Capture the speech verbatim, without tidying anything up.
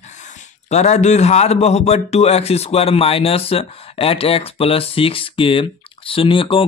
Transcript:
कह रहा है द्विघात बहुपद two x square minus eight x plus six के शून्यकों।